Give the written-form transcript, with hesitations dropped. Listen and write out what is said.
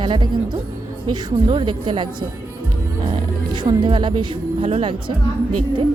মেলাটা কিন্তু বেশ সুন্দর দেখতে লাগছে, সন্ধেবেলা বেশ ভালো লাগছে দেখতে।